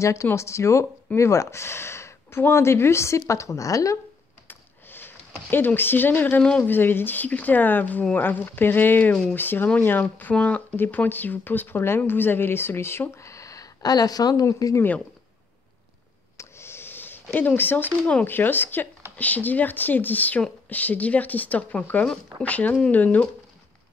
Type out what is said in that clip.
Directement stylo, mais voilà. Pour un début, c'est pas trop mal. Et donc, si jamais vraiment vous avez des difficultés à vous repérer, ou si vraiment il y a des points qui vous posent problème, vous avez les solutions à la fin donc, du numéro. Et donc, c'est en ce moment en kiosque, chez Diverti Éditions, chez divertistore.com ou chez l'un de nos